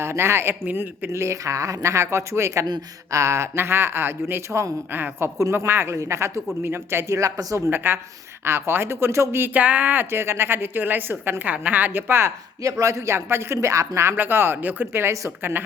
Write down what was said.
นะคะแอดมินเป็นเลขานะคะก็ช่วยกัน นะคะอยู่ในช่องขอบคุณมากๆเลยนะคะ ทุกคนมีน้ำใจที่รักป้าส้มนะคะ ขอให้ทุกคนโชคดีจ้าเจอกันนะคะเดี๋ยวเจอไลฟ์สดกันค่ะนะคะเดี๋ยวป้าเรียบร้อยทุกอย่างป้าจะขึ้นไปอาบน้ำแล้วก็เดี๋ยวขึ้นไปไลฟ์สดกันนะคะ